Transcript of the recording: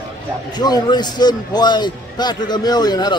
Julian Reese didn't play. Patrick Emilien had a